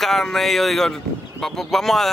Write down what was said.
carne. Yo digo, vamos a